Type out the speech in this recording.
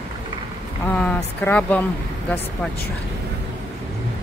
С крабом гаспачо.